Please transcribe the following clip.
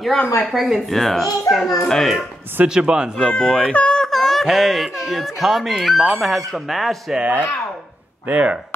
You're on my pregnancy schedule. Hey, sit your buns, little boy. Hey, it's coming. Mama has to mash it. Wow. There.